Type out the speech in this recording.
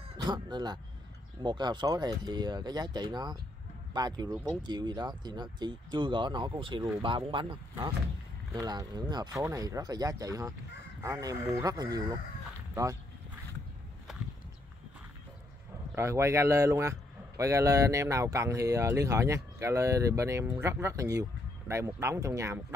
Đó, nên là một cái hộp số này thì cái giá trị nó 3,5 triệu 4 triệu gì đó thì nó chỉ chưa gỡ nổi con xe rùa 3 4 bánh đâu. Đó, nên là những hộp số này rất là giá trị ha. Đó, anh em mua rất là nhiều luôn. Rồi quay ga lê luôn ha. Quay ga lê anh em nào cần thì liên hệ nha. Ga lê thì bên em rất rất là nhiều. Đây một đống trong nhà, một